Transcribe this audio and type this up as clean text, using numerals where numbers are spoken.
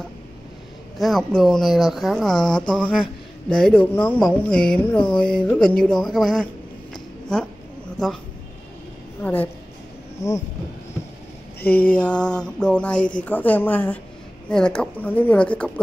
Cái hộp đồ này là khá là to ha, để được nón bảo hiểm rồi rất là nhiều đồ các bạn ha. Đó, to, rất là đẹp. Ừ. Thì hộp đồ này thì có thêm đây là cốc, nó giống như là cái cốc.